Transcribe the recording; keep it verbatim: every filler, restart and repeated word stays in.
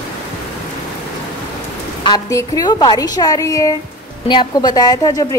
आप देख रहे हो बारिश आ रही है। मैंने आपको बताया था जब।